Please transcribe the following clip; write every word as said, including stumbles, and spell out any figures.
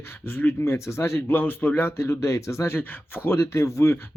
з людьми, це значить благословляти людей, це значить входити в